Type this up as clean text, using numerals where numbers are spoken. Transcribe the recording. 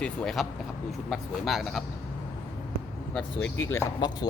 สวยๆครับนะครับดูชุดมัดสวยมากนะครับ มัดสวยกิ๊กเลยครับบล็อกสวย